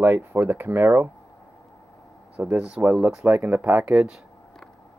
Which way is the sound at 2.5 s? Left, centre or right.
Centre.